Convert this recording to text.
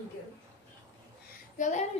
Galera,